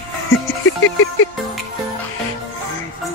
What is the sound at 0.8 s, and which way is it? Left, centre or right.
Music, left.